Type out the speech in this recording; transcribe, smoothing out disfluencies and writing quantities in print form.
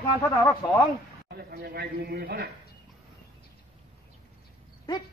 งานพัฒนาภาค2 เขาจะทำยังไงดูมือเขาน่ะ